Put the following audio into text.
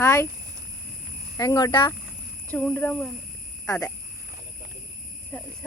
Hi, എങ്ങോട്ടാ? ചൂണ്ടിടാൻ പോവാണ്. അതെ.